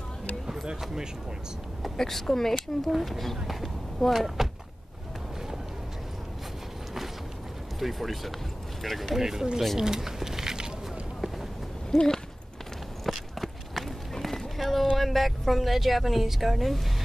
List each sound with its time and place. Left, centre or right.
2.0 s speech: centre
2.9 s speech: centre
7.8 s speech: centre
9.2 s speech: centre
9.8 s a sound: centre
11.9 s speech: centre
13.0 s run: centre
14.6 s boat: centre
15.0 s speech: centre